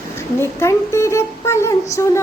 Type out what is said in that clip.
నీ కంటి రెప్పలంచున.